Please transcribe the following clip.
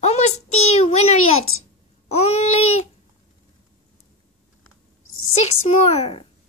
Almost the winner yet. Only 6 more.